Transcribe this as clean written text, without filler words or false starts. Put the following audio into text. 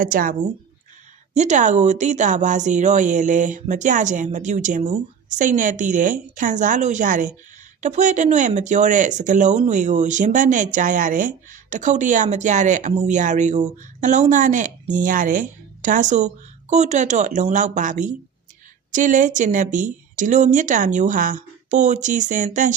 ကြဘူး။မေတ္တာကိုသိသာပါစေတော့ရဲ့လဲမပြချင်မပြုချင်ဘူး။စိတ်နဲ့သိတယ်ခံစားလို့ရတယ်။တဖွဲ့တနွဲ့မပြောတဲ့စကားလုံးတွေကိုရင်ဘတ်နဲ့ကြားရတယ်။တခုတ်တရမပြတဲ့အမူအရာတွေကိုနှလုံးသားနဲ့မြင်ရတယ်။ဒါဆိုကိုယ့်အတွက်တော့လုံလောက်ပါပြီ။ကျေလဲကျေနပ်ပြီ။ဒီလိုမေတ္တာမျိုးဟာပိုကြည်စင်သန့်။